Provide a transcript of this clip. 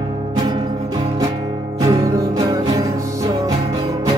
구름 안에서.